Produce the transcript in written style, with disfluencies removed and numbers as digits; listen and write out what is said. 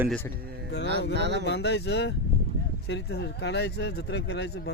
घरामध्ये बांधायचं, शरीर काढायचं, जत्रा करायचं.